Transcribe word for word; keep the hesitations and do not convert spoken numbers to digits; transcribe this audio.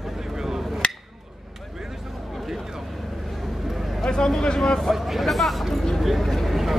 はい、三本します。